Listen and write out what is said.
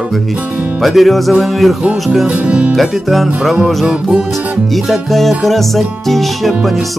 По березовым верхушкам капитан проложил путь, и такая красотища понесла.